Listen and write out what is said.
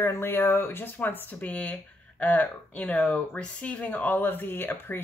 And Leo just wants to be, you know, receiving all of the